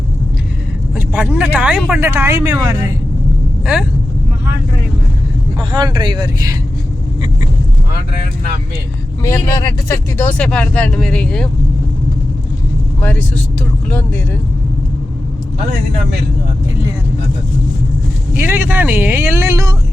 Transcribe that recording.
ಒಂಜಿ ಪಂಡ ಟೈಮ್ ಪಂಡ ಟೈಮೇ ಮಾರ್ರೆ. ಮಹಾನ್ ಡ್ರೈವರ್. ಮಹಾನ್ ಡ್ರೈವರ್ಗೆ. ಮೇರ್ನ ರಡ್ಡು ಸರ್ತಿ ದೋಸೆ ಪಾಡ್ದಾಂಡು ಮೇರೆಗ್. ಬಾರಿ ಸುಸ್ತು ಕುಲೊಂದೇರು. ಅಲ್ಲ, ಇದು ನಮ್ಮ ಇಲ್ಲಿ ಇರಗೆ ತಾನೇ ಎಲ್ಲೆಲ್ಲೂ.